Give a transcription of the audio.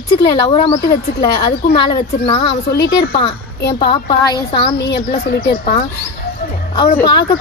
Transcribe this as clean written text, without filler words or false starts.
வச்சுக்கல, லவ்வரா மட்டும் வச்சுக்கல, அதுக்கும் மேலே வச்சிருந்தான். அவன் சொல்லிட்டே இருப்பான், என் பாப்பா, என் சாமி அப்படிலாம் சொல்லிட்டே இருப்பான். அவனை பார்க்க.